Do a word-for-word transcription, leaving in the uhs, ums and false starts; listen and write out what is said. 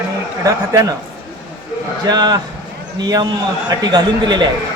आणि क्रीडा खात्यानं ज्या नियम अटी घालून दिलेल्या आहेत.